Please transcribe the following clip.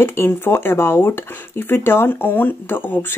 Info about. If you turn on the option.